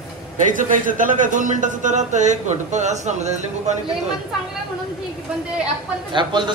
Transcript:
प्यायचं प्यायचं, त्याला काय 2 मिनिटाचं तर राहतं, एक घोट असं समजा लिंबू पाणी पितोय. लेमन चांगलं आहे म्हणून ठीक आहे, पण ते ॲपल. ॲपल तर.